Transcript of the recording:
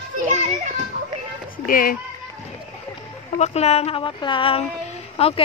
Sige. Hawak lang, hawak lang. Okay.